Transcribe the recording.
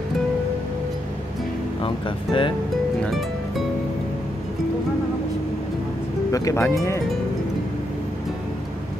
Un café, 난 또 하나 하고 싶은 건 뭐지? 몇 개 많이 해.